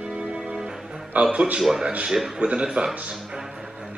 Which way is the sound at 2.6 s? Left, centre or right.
Centre.